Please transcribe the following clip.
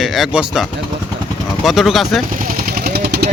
এক বস্তা। কতটুকু আছে?